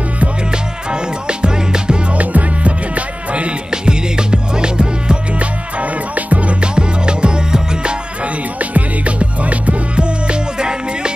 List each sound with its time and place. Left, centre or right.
1.2 s music: right
2.1 s music: right
3.3 s music: right
6.6 s music: right
8.5 s music: right